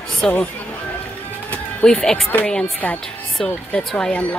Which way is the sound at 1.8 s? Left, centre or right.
Centre.